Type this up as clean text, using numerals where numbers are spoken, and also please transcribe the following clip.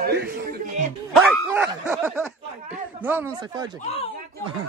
Ai! Não, não, sai fora, Jack.